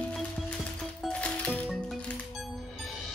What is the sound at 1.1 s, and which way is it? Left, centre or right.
Music, left.